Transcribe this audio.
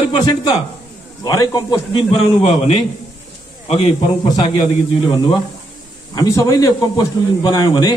% त घरै कम्पोस्ट बिन बनाउनु भयो भने, अघि प्रमुख प्रशासकीय अधिकृतज्यूले भन्नुभयो, हामी सबैले कम्पोस्ट बिन बनायौँ भने।